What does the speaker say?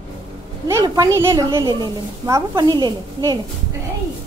ले लो पन्नी, ले लो, ले ले ले ले बाबू पन्नी ले ले ले ले।